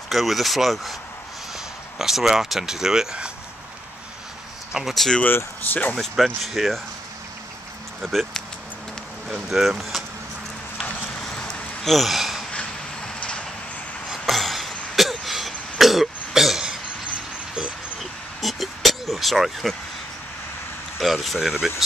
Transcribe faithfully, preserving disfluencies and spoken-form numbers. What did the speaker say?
Go with the flow. That's the way I tend to do it. I'm going to uh, sit on this bench here a bit and um, oh, sorry, I just feeling a bit.